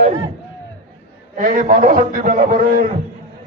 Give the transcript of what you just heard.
এই মনোহরদী বেলাবরের।